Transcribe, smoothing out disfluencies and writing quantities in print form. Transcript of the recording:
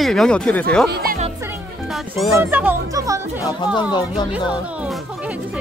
명이 어떻게 되세요? 이제 너트링입니다. 시청자가 엄청 많으세요. 아, 감사합니다. 감사합니다. 여기서도 소개해주세요.